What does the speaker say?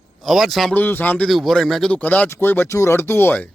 અવાજ સાંભળું છું શાંતિથી ઊભો રહી. મેં કીધું કદાચ કોઈ બચ્ચું રડતું હોય.